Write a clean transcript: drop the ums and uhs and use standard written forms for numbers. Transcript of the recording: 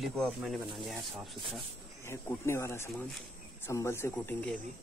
को अब मैंने बना लिया है साफ सुथरा। यह कूटने वाला सामान संभल से कूटेंगे अभी।